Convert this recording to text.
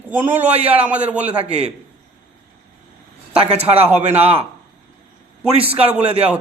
কোনো লয়ার আমাদের বলে থাকে, তাকে ছাড়া হবে না, পরিষ্কার বলে দেওয়া।